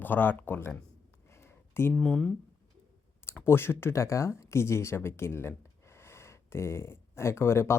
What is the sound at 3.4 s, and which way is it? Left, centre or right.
Speech, left.